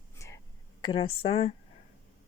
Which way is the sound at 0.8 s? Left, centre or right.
Left.